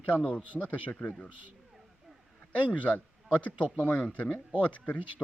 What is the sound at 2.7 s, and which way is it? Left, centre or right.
A man's voice, left.